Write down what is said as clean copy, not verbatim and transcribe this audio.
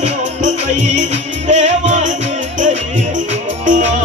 پتئی دیوان کری۔